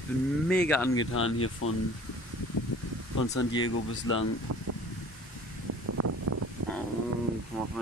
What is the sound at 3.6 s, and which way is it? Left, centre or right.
Speech, left.